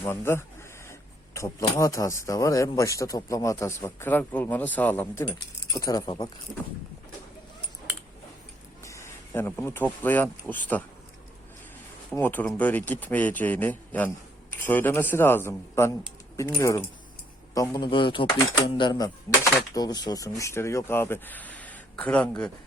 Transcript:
Zamanda toplama hatası da var. En başta toplama hatası bak. Krank rulmanı sağlam değil mi? Bu tarafa bak. Yani bunu toplayan usta bu motorun böyle gitmeyeceğini yani söylemesi lazım. Ben bilmiyorum. Ben bunu böyle toplayıp göndermem. Ne şartla olursa olsun müşteri yok abi. Krankı.